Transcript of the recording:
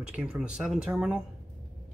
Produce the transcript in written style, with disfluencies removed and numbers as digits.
Which came from the 7 terminal.